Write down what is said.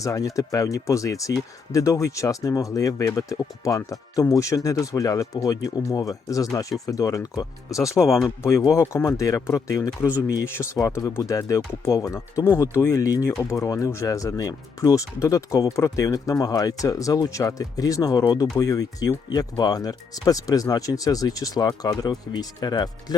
Зайняти певні позиції, де довгий час не могли вибити окупанта, тому що не дозволяли погодні умови, зазначив Федоренко. За словами бойового командира, противник розуміє, що Сватове буде деокуповано, тому готує лінію оборони вже за ним. Плюс додатково противник намагається залучати різного роду бойовиків, як Вагнер, спецпризначенця з числа кадрових військ РФ, для